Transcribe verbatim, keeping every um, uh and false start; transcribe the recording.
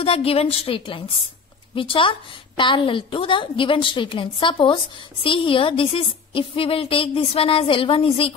The given straight lines, which are parallel to the given straight line. Suppose, see here, this is, if we will take this one as L one is equal